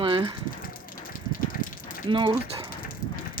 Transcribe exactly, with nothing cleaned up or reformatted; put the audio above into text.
Nurt.